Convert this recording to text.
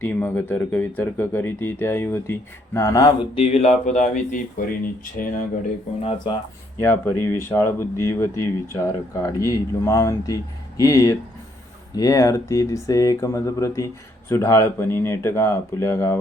ती मग तर्क वितर्क करीती त्या युवती, नाना बुद्धी विलाप दाविती, परिनिश्चय न घडे कोणाचा. या परी विशाळ बुद्धिवती विचार काढी लुमावंती, की ये अर्थी दिसे एक मजप्रती, सुढाळपणी नेटका आपुल्या गावा.